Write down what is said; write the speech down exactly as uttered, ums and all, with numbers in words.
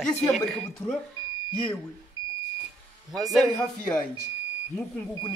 Yesu yambara ikabutura yewe. Nkoze. Yari hafi yanjye nk'uku nguku.